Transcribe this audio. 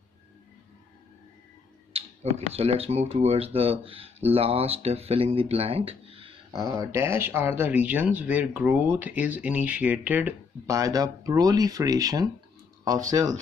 Okay, so let's move towards the last filling the blank. Dash are the regions where growth is initiated by the proliferation of cells.